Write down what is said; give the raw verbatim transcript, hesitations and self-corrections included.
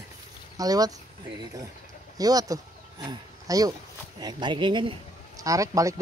Ngaliwat. Gitu. Yuk atuh. Ayo. Eh, balik deui kan. Arek balik.